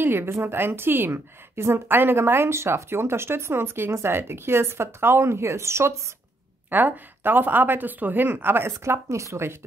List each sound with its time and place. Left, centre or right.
0.0 s a woman's voice: right
6.7 s speech: right